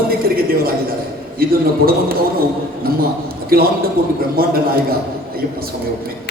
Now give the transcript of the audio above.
ಸಂಬಂಧಿಕರಿಗೆ ದೇವರಾಗಿದ್ದಾರೆ. ಇದನ್ನು ಕೊಡುವಂಥವನು ನಮ್ಮ ಅಖಿಲಾಂಡ ಕೋಟಿ ಬ್ರಹ್ಮಾಂಡ ನಾಯಕ ಅಯ್ಯಪ್ಪ ಸ್ವಾಮಿ ಒಬ್ಬನೇ.